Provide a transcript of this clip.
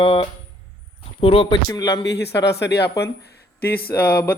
पूर्व पश्चिम लांबी ही सरासरी आपण 30